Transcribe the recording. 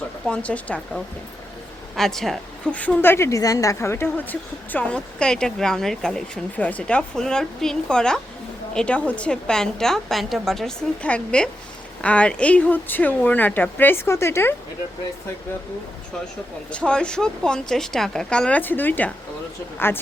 50 টাকা, ওকে। আচ্ছা, খুব সুন্দর একটা ডিজাইন দেখাবে। এটা হচ্ছে খুব চমৎকার, এটা গ্রাউন্ডের কালেকশন ভিউয়ার্স। এটা ফ্লোরাল প্রিন্ট করা। এটা হচ্ছে প্যান্টটা, প্যান্টটা বাটার সিল্ক থাকবে। আর এই হচ্ছে ওড়নাটা। প্রাইস কত এটার? এটার প্রাইস থাকবে আপু 650। 650 টাকা। কালার আছে দুইটা। কালার হচ্ছে। আচ্ছা।